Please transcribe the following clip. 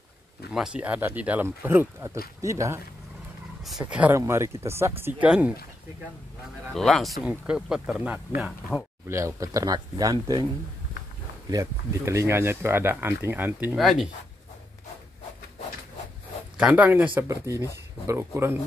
Masih ada di dalam perut atau tidak? Sekarang mari kita saksikan langsung ke peternaknya. Oh, beliau peternak ganteng. Lihat di telinganya itu ada anting-anting. Nah, ini kandangnya seperti ini, berukuran.